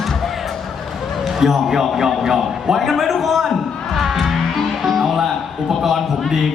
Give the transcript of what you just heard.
หยอกหยอกหยอกหยอกไหวกันไหมทุกคน เอาล่ะ อุปกรณ์ผมดี